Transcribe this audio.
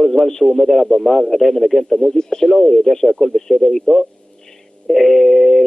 זמן שהוא עומד על הבמה ועדיין מנגן את המוזיקה שלו, הוא יודע שהכל בסדר איתו.